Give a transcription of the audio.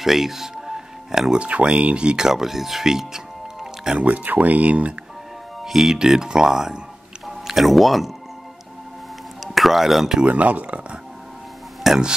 Face, and with twain he covered his feet, and with twain he did fly. And one cried unto another, and